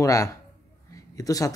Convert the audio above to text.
Murah. Itu satu.